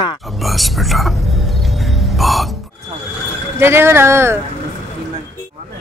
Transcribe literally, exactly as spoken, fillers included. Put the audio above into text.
शाबाश बेटा। Jadi udah.